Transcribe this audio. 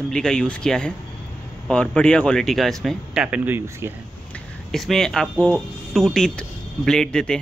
का यूज़ किया है और बढ़िया क्वालिटी का इसमें tap and go use किया है। इसमें आपको 2 टीथ ब्लेड देते।